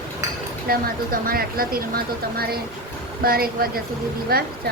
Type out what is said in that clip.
એટલામાં તો તમારે આટલા તેલમાં તો તમારે 12-1 વાગ્યા સુધી દીવા.